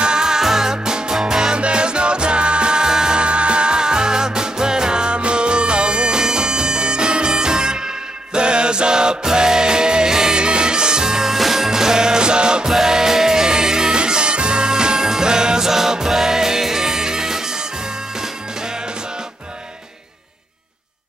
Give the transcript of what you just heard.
And there's no time when I'm alone. There's a place, there's a place, there's a place, there's a place.